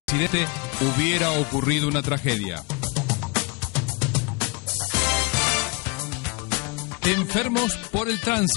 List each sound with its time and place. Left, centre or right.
0.1 s speech: left
4.9 s music: left